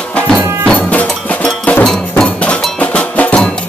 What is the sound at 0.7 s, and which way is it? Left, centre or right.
Cowbell, left.